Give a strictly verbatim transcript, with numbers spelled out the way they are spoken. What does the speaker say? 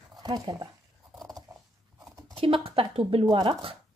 هكذا كما قطعته بالورق.